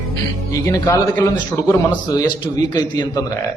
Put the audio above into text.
ಈಗಿನ ಕಾಲದ ಕೆಲವೊಂದಿಷ್ಟು ಹುಡುಗರ ಮನಸ್ಸು ಎಷ್ಟು ವೀಕ್ ಐತಿ ಅಂತಂದ್ರೆ.